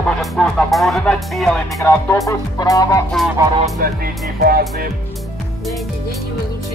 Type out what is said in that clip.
Хочет вкусно поужинать, белый микроавтобус справа у ворот соседней базы. На эти деньги вы лучше.